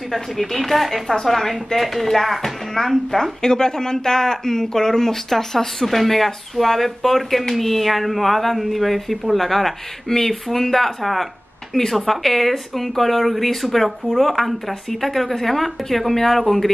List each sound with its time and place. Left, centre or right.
0.1 s speech: centre